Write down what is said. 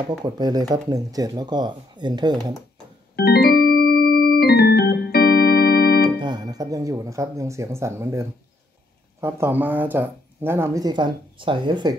ก็กดไปเลยครับ 17 แล้วก็ enter ครับ นะครับยังอยู่นะครับยังเสียงสั่นเหมือนเดิม ครับต่อมาจะแนะนำวิธีการใส่เอฟเฟกต์